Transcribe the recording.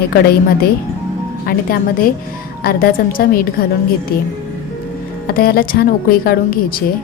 कढईमध्ये आणि त्यामध्ये अर्धा चमचा मीठ घालून घेते. आता याला छान उकळी काढून घ्यायची आहे.